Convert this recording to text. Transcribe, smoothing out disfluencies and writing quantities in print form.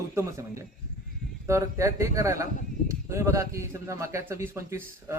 उत्तमच आहे. म्हणजे तर ते करायला तुम्ही बघा की समजा मक्याचं 20-25.